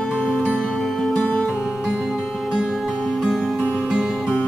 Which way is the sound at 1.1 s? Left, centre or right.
Centre.